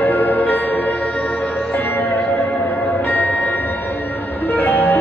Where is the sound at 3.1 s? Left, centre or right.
Left.